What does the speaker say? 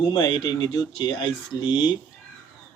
ঘুমাই, এটা ইংরেজি হচ্ছে I sleep.